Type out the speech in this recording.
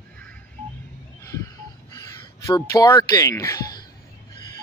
For parking.